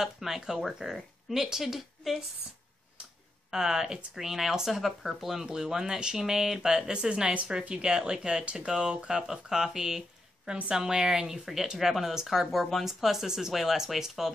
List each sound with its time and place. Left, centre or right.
0.0 s speech: centre
0.8 s speech: centre
3.4 s speech: centre